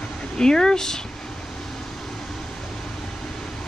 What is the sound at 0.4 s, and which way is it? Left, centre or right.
Speech, centre.